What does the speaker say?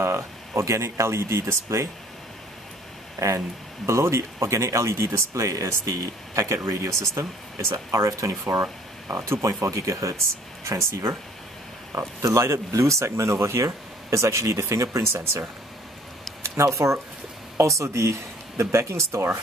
Organic LED display, and below the organic LED display is the packet radio system. It's a RF24 2.4 gigahertz transceiver. The lighted blue segment over here is actually the fingerprint sensor. Now for also the backing store.